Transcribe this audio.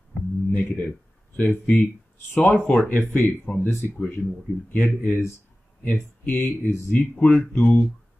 negative. So if we solve for FA from this equation, what you'll get is FA is equal to